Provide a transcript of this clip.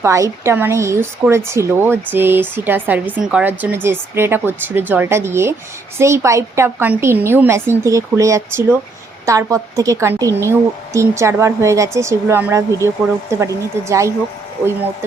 পাইপটা মানে ইউজ করেছিল, যে এসিটা সার্ভিসিং করার জন্য যে স্প্রেটা করছিল জলটা দিয়ে, সেই পাইপটা কন্টিনিউ মেশিন থেকে খুলে যাচ্ছিলো। তারপর থেকে কন্টিনিউ 3-4 বার হয়ে গেছে, সেগুলো আমরা ভিডিও করে উঠতে পারিনি। তো যাই হোক, ওই মুহূর্তে।